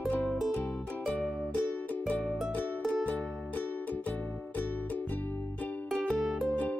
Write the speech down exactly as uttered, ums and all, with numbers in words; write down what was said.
(no speech)